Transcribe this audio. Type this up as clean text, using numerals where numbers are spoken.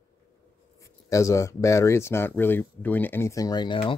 As a battery, it's not really doing anything right now.